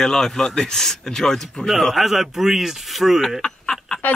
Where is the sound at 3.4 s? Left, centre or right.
Centre.